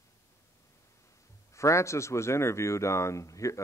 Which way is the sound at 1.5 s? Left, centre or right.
Left.